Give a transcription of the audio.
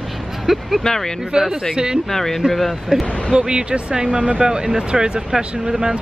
Marion reversing. Marion reversing. What were you just saying, Mum, about in the throes of passion with a man's